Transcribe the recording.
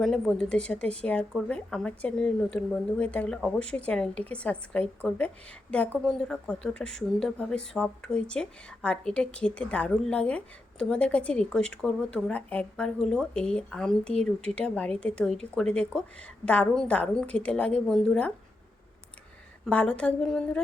মানে বন্ধুদের সাথে শেয়ার করবে। আমার চ্যানেলে নতুন বন্ধু হয়ে থাকলে অবশ্যই চ্যানেলটিকে সাবস্ক্রাইব করবে। দেখো বন্ধুরা, কতটা সুন্দরভাবে সফট হয়েছে আর এটা খেতে দারুণ লাগে। তোমাদের কাছে রিকোয়েস্ট করব, তোমরা একবার হলেও এই আম দিয়ে রুটিটা বাড়িতে তৈরি করে দেখো, দারুণ দারুণ খেতে লাগে বন্ধুরা। ভালো থাকবেন বন্ধুরা।